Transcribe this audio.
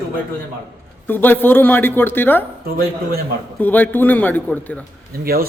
2x2ನೇ ಮಾಡ್ಕೊಡ್ತೀವಿ. 2x4 ಮಾಡಿ ಕೊಡ್ತೀರಾ? 2x2ನೇ ಮಾಡ್ಕೊಡ್ತೀವಿ. 2x2ನೇ ಮಾಡಿ ಕೊಡ್ತೀರಾ? ನಿಮ್ಗೆ ಯಾವ.